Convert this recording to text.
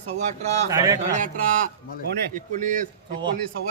18.25, 18.5, 19, 19, सव्वा.